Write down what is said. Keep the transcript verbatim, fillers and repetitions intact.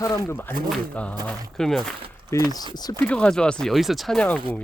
사람들 많이 보겠다. 그러면 이 스- 스피커 가져와서 여기서 찬양하고.